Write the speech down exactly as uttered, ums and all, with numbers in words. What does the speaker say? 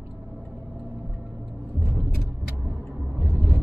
(no speech)